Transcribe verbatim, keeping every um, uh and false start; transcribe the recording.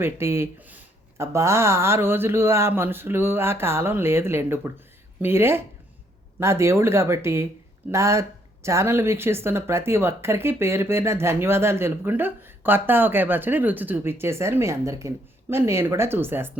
పెట్టి, అబ్బా ఆ రోజులు ఆ మనుషులు ఆ కాలం లేదులేండి ఇప్పుడు. మీరే నా దేవుళ్ళు కాబట్టి నా ఛానల్ వీక్షిస్తున్న ప్రతి ఒక్కరికి పేరు పేరున ధన్యవాదాలు తెలుపుకుంటూ కొత్త ఆవకాయ పచ్చడి రుచి చూపించేశారు మీ అందరికీ. మరి నేను కూడా చూసేస్తున్నాను.